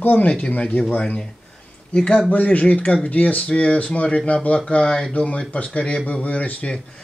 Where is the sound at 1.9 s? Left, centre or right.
Left.